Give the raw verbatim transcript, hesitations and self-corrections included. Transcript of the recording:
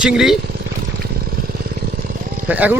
চিংড়ি। হ্যাঁ, এখন।